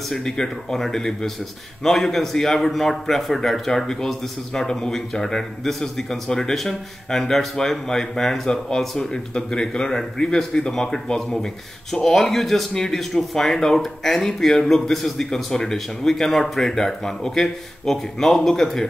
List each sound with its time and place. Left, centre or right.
0.1 s a man's voice: centre